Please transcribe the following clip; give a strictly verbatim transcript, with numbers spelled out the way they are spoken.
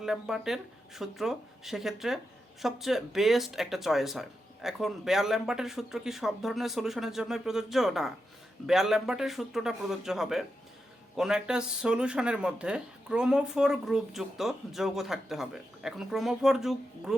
ল্যাম্বার্টের সূত্র সেক্ষেত্রে সবচেয়ে বেস্ট একটা চয়েস হয়। এখন বেয়ার ল্যাম্বার্টের সূত্র কি সব ধরনের সলিউশনের জন্যই প্রযোজ্য? না, বেয়ার ল্যাম্বার্টের সূত্রটা প্রযোজ্য হবে কোনো একটা সলিউশনের মধ্যে ক্রোমোফোর গ্রুপযুক্ত যৌগ থাকতে হবে। এখন ক্রোমোফোর গ্রুপ।